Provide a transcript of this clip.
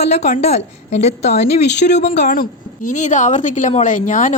വല്ല കണ്ടാൽ എന്റെ തനി വിശ്വരൂപം കാണും. ഇനി ഇത് ആവർത്തിക്കില്ല മോളെ. ഞാൻ.